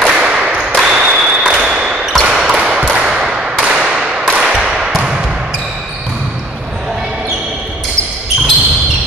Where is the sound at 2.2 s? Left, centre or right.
Centre.